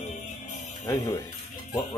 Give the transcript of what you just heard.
Anyway, what